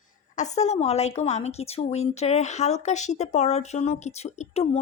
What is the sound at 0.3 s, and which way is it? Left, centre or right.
A woman's voice, left.